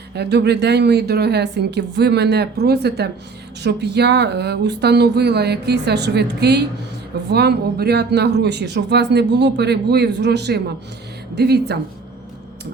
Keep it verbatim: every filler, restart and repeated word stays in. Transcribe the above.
Добрий день, мої дорогесенькі. Ви мене просите, щоб я е, установила якийсь швидкий вам обряд на гроші, щоб у вас не було перебоїв з грошима. Дивіться.